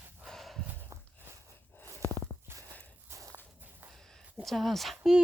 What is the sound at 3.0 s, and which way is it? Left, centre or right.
Walk, right.